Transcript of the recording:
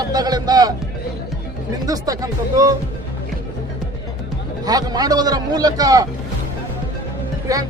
ಶಬ್ದಗಳಿಂದ ನಿಂದಿಸ್ತಕ್ಕಂಥದ್ದು, ಹಾಗೆ ಮಾಡುವುದರ ಮೂಲಕ ಪ್ರಿಯಾಂಕ್.